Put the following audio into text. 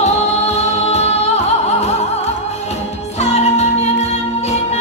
사랑하면 안 되나.